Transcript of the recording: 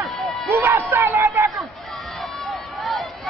Move outside, linebacker.